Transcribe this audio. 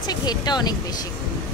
ঘেরটা অনেক বেশি।